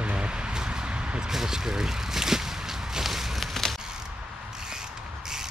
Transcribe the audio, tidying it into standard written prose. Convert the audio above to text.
Now. That's kind of scary.